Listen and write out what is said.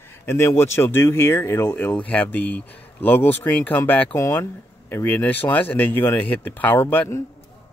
And then what you'll do here, it'll have the logo screen come back on and reinitialize, and then you're going to hit the power button.